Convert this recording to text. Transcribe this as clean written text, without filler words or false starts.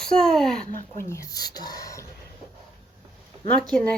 Все, наконец-то. На кінець.